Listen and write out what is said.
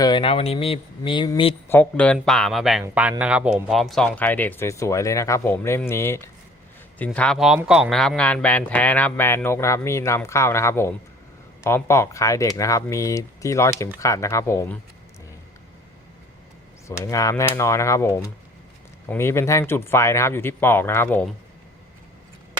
เคยนะวันนี้มีมีดพกเดินป่ามาแบ่งปันนะครับผมพร้อมซองไคเด็กสวยๆเลยนะครับผมเล่มนี้ สินค้าพร้อมกล่องนะครับ งานแบรนด์แท้นะครับแบรนด์นกนะครับ มีดนำเข้านะครับผม พร้อมปลอกคายเด็กนะครับ มีที่ร้อยเข็มขัดนะครับผม สวยงามแน่นอนนะครับผม ตรงนี้เป็นแท่งจุดไฟนะครับ อยู่ที่ปลอกนะครับผม